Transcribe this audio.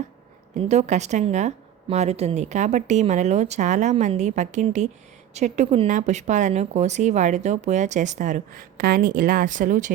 ఎంతో కష్టంగా మారుతుంది. కాబట్టి మనలో చాలామంది పక్కింటి చెట్టుకున్న పుష్పాలను కోసి వాటితో పూజ చేస్తారు. కానీ ఇలా అస్సలు.